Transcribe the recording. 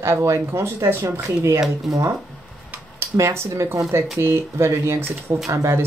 Avoir une consultation privée avec moi, merci de me contacter vers le lien qui se trouve en bas de